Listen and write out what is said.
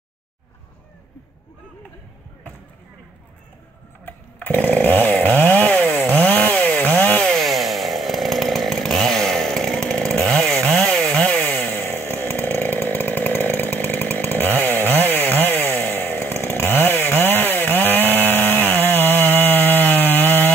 (no speech)